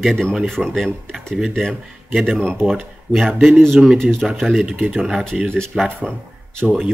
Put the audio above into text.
Get the money from them, activate them, get them on board. We have daily Zoom meetings to actually educate you on how to use this platform. So you